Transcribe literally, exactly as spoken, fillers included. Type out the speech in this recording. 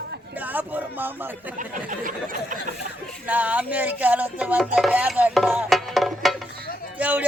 டாபர் மாமா, நான் அமெரிக்கால இருந்து வந்த வேகண்டா. எப்படி?